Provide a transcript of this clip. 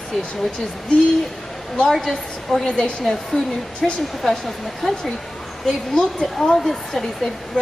Association, which is the largest organization of food nutrition professionals in the country, they've looked at all these studies. They've